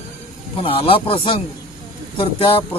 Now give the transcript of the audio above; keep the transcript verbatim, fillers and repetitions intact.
पण आला प्रसंग तर त्या.